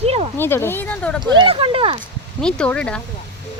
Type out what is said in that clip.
நீ தொடு. நீ தான் தொட போற. கொண்டு வா. நீ தொடுடா.